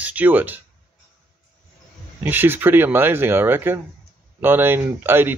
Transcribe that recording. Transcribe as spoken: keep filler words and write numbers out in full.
Stewart. She's pretty amazing, I reckon. nineteen eighty.